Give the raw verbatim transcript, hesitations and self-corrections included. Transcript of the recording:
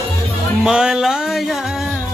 मलाई।